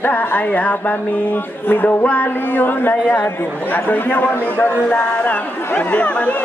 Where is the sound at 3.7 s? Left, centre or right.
Left.